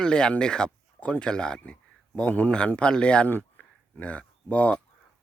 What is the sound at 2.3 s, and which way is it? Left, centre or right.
Speech, left.